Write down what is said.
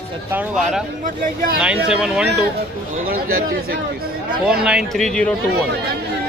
9712. 9712. 493021. 493021.